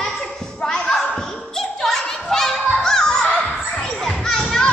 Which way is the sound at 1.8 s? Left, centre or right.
Centre.